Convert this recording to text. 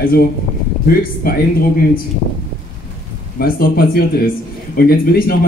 Also höchst beeindruckend, was dort passiert ist. Und jetzt will ich noch mal